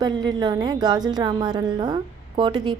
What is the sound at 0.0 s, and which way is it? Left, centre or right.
A woman's voice, centre.